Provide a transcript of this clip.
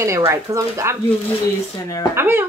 That right, because you is saying that right. I mean,